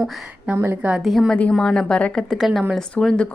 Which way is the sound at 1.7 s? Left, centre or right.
Centre.